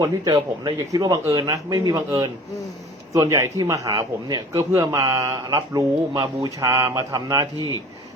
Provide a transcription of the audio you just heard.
คนที่เจอผมเนี่ยอย่าคิดว่าบังเอิญนะไม่มีบังเอิญ ส่วนใหญ่ที่มาหาผมเนี่ยก็เพื่อมารับรู้มาบูชามาทำหน้าที่